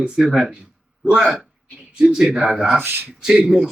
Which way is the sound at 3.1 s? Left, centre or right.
Centre.